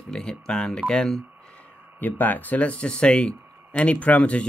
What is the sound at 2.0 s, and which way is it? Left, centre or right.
Speech, left.